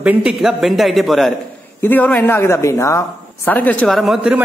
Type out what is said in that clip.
Bentinck தான் bend ஆயிட்டே போறாரு. இதுக்கப்புறம் என்ன ஆகுது அப்படின்னா சரக்கு வச்சுட்டு வரும்போது திரும்ப.